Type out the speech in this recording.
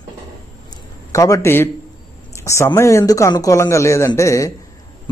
కాబట్టి సమయం ఎందుకు అనుకూలంగా లేదంటే,